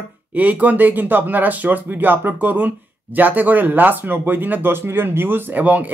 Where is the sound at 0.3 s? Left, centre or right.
Right.